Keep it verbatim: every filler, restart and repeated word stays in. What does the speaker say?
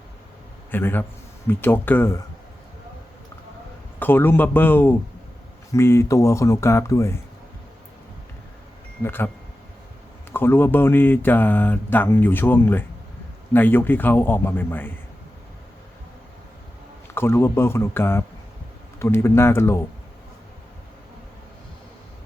เห็นไหมครับ มีโจ๊กเกอร์ Column Bubble มีตัว chronograph ด้วยนะครับ Column Bubble นี่จะดังอยู่ช่วงเลย ในยุคที่เขาออกมาใหม่ๆ Column Bubble chronograph ตัวนี้เป็นหน้ากระโหลก